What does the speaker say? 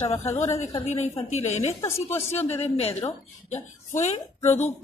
Trabajadoras de jardines infantiles en esta situación de desmedro, ¿ya?, fue producto.